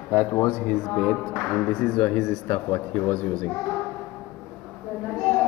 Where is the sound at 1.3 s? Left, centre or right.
Centre.